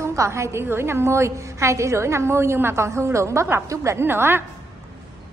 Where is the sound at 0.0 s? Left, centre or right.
Centre.